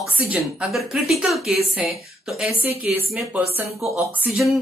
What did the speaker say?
Oxygen, अगर critical case है तो ऐसे केस में पर्सन को ऑक्सीजन।